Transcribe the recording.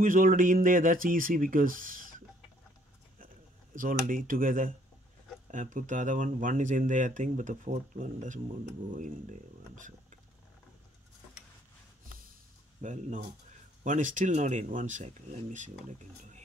Is already in there. That's easy because it's already together. I put the other one. One is in there, I think, but the fourth one doesn't want to go in there. One second. Well, no, one is still not in. One second. Let me see what I can do here.